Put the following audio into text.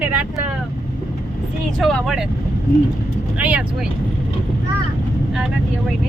રાતના સિંહ જોવા મળે. અહીંયા જ હોય. આ નદી હોય.